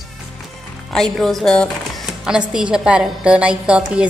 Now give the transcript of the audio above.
Eyebrows Anastasia palette, Nykaa PS.